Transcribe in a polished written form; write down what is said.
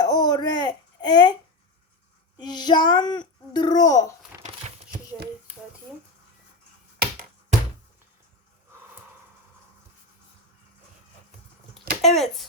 O R E Jandro. Şu J'yi düzelteyim. Evet.